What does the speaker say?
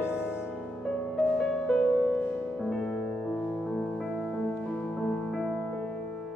(no speech)